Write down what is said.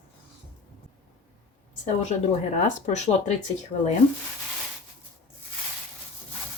Це вже другий раз. Пройшло 30 хвилин.